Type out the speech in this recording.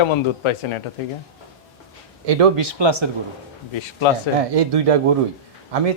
কেমন দুধ পাইছেন এটা থেকে? এটাও 20 প্লাসের গরু। 20 প্লাসে? হ্যাঁ, এই দুইটা গরুই আমি।